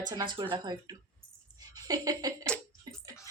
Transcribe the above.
আচ্ছা, নাচ করে দেখাও একটু।